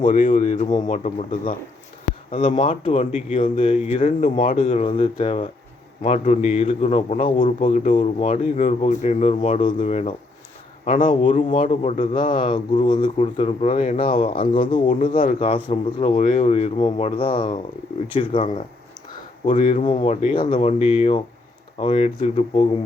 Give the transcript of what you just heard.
ஒரே ஒரு எருமை மாட்டை மட்டும்தான். அந்த மாட்டு வண்டிக்கு வந்து 2 மாடுகள் வந்து தேவை. மாட்டு வண்டி இழுக்கணும் அப்படின்னா ஒரு பக்கத்து ஒரு மாடு, இன்னொரு பக்கத்து இன்னொரு மாடு வந்து வேணும். ஆனால் ஒரு மாடு மட்டும்தான் குரு வந்து கொடுத்து அனுப்புகிறாரு. ஏன்னா அங்கே வந்து ஒன்று தான் இருக்குது ஆசிரமத்தில், ஒரே ஒரு எருமை மாடு தான் வச்சுருக்காங்க. ஒரு எருமை மாட்டையும் அந்த வண்டியையும் அவன் எடுத்துக்கிட்டு போகும்.